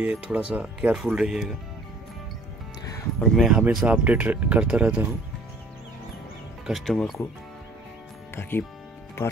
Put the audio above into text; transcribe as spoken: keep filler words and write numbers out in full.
थोड़ा सा केयरफुल रहिएगा। और मैं हमेशा अपडेट करता रहता हूँ कस्टमर को, ताकि।